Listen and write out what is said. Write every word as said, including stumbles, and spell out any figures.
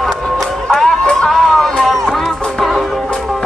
After all that we.